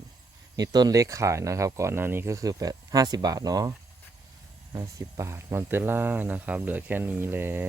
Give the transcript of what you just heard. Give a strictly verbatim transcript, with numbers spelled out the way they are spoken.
มีต้นเล็กขายนะครับ ก่อนหน้านี้ก็คือแปดห้าสิบบาทเนาะ ห้าสิบบาทมอนเตล่านะครับ เหลือแค่นี้แล้